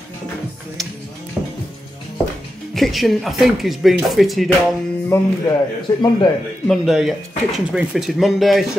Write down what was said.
Kitchen, I think, is being fitted on Monday. Is it Monday? Monday, yeah. Kitchen's being fitted Monday, so.